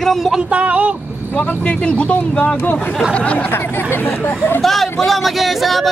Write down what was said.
Mukhang tao! Mukha kang titing gutom, gago. Tayo pala mag-iisa.